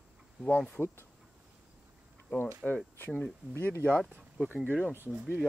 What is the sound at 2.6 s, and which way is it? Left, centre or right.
Speech, centre.